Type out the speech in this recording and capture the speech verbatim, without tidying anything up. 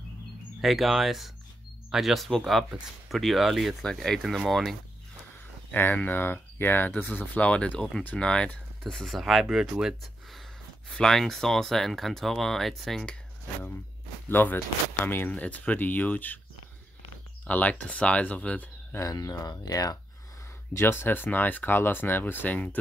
Hey guys, I just woke up. It's pretty early, it's like eight in the morning. And uh, yeah, this is a flower that opened tonight. This is a hybrid with Flying Saucer and Cantora, I think. Um, love it. I mean, it's pretty huge. I like the size of it, and uh, yeah, just has nice colors and everything.